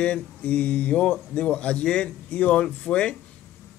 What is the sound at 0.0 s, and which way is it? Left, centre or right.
A man's voice, left.